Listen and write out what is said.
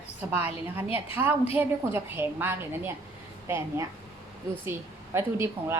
สบายเลยนะคะเนี่ยถ้ากรุงเทพเนี่ยคงจะแพงมากเลยนะเนี่ย แต่อันเนี้ย ดูสิวัตถุดิบของเรา